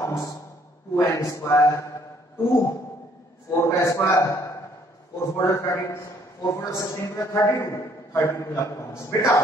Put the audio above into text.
2n square, 2 4 का square, 4 4 30, 4 4 16 32, 32 electrons. बेटा।